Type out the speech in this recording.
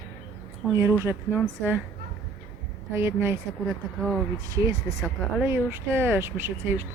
Moje róże pnące. Ta jedna jest akurat taka, o widzicie, jest wysoka, ale już też, mszyce już.